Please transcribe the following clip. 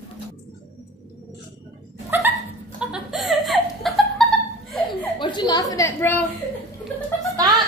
What you laughing at, bro? Stop!